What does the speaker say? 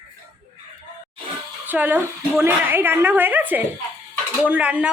চলো, বোনের এই রান্না হয়ে গেছে, বোন রান্না।